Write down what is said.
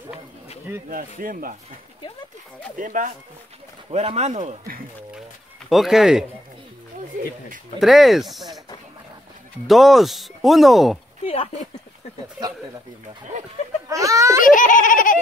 La Simba. Simba, fuera mano. Ok. 3, 2, 1.